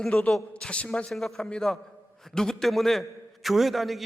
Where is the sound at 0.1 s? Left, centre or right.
Centre.